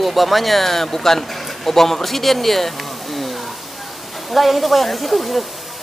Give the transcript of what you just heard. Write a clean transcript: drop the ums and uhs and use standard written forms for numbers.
Obamanya, bukan Obama presiden dia. Enggak, yang itu Pak, yang di situ, di situ.